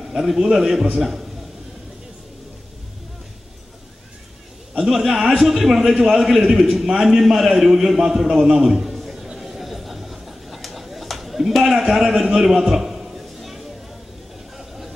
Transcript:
കാരണം ഈ ഭൂതം ഇളകിയ പ്രശ്നമാണ്. എന്ന് പറഞ്ഞാൽ ആശുപത്രി പണിതേച്ച് വാതിക്കൽ എഴുതി വെച്ചു, മാന്യന്മാരായ രോഗികൾ മാത്രം ഇവിടെ വന്നാൽ മതി, ഇമ്പാല കാറെ വരുന്നവർ മാത്രം.